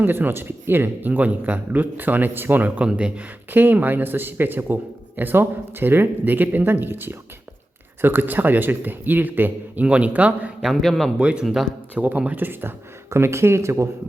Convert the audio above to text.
계수는 어차피 1인 거니까 루트 안에 집어넣을 건데 k-10의 제곱에서 쟤를 4개 뺀다는 얘기지, 이렇게. 그래서 그 차가 몇일 때? 1일 때인 거니까 양변만 뭐 해준다? 제곱 한번 해줍시다. 그러면 k제곱.